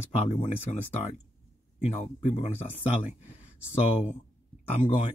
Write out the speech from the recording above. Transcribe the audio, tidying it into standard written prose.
Probably when it's going to start, you know, people are going to start selling. So I'm going.